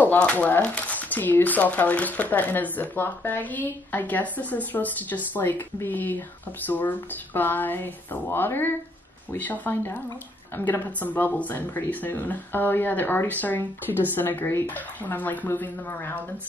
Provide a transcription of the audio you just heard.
A lot left to use, so I'll probably just put that in a Ziploc baggie. I guess this is supposed to just like be absorbed by the water. We shall find out. I'm gonna put some bubbles in pretty soon. Oh yeah, they're already starting to disintegrate when I'm like moving them around.